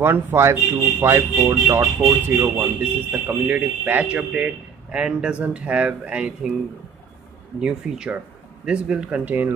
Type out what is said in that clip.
15254.401. This is the cumulative patch update and doesn't have anything new feature. This will contain